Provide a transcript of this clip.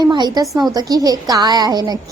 माहीतच नव्हतं की हे काय आहे नक्की.